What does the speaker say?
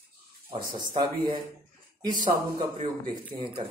और सस्ता भी है। इस साबुन का प्रयोग देखते हैं।